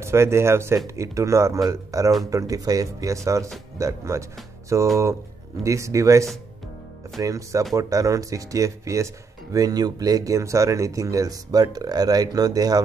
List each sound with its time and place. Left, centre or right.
0.0 s speech: right